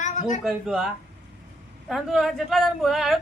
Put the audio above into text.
હું કહ્યું તું આ. તાન તો જેટલા જણ બોલાય આવ્યો.